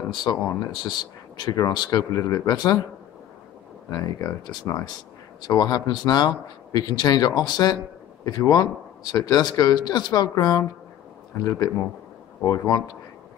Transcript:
And so on. Let's just trigger our scope a little bit better. There you go, just nice. So what happens now, we can change our offset if you want. So it just goes just above ground and a little bit more. Or if you want, you